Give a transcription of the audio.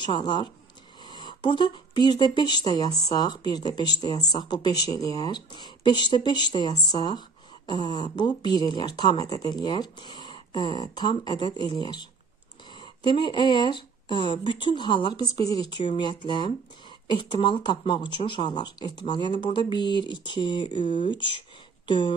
Uşaqlar. Burada 1-də 5 də yazsaq, 1-də 5 də yazsaq, bu 5 eləyər. 5-də 5 də yazsaq, bu 1 eləyər, tam ədəd eləyər. Tam ədəd eləyər. Demək, əgər bütün hallar biz bilirik ki, ümumiyyətlə ehtimalı tapmaq üçün uşaqlar, ehtimal, yəni burada 1, 2, 3, 4,